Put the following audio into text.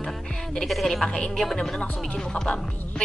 Jadi ketika dipakein dia bener-bener langsung bikin muka plumpy.